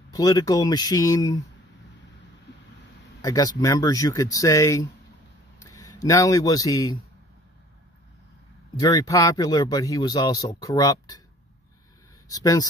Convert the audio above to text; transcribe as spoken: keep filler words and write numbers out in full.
Political machine, I guess, members, you could say. Not only was he very popular, but he was also corrupt. Spent